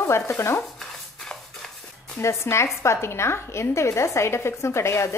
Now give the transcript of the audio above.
வறுத்துக்கணும். இந்த ஸ்நாக்ஸ் பார்த்தீங்கன்னா எந்த வித சைடு எஃபெக்ட்ஸும் கிடையாது.